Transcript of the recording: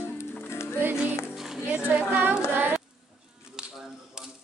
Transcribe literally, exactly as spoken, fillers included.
By nikt nie czekał.